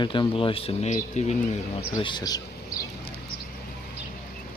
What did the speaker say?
Nereden bulaştı, ne etti bilmiyorum arkadaşlar.